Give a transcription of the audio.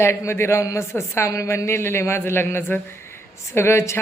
फ्लॅटमध्ये राहून मस्त सामान नेलेलं आहे माझं लग्नाचं सगळं छान.